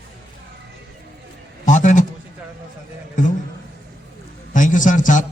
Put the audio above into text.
పాత్రని పోషించడంలో సందేహం లేదు. Thank you sir. చాలా.